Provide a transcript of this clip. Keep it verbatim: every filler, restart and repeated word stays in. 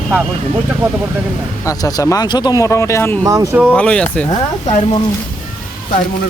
থাক হয়েছে। মোষটা কত বড় দেখেন না। আচ্ছা আচ্ছা, মাংস তো মোটামুটি এখন মাংস ভালোই আছে। হ্যাঁ, চার মন, চার মনের।